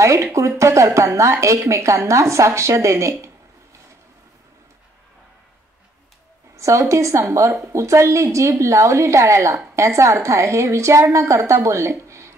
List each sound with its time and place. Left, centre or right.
0.0 s a woman's voice: right
6.5 s a woman's voice: right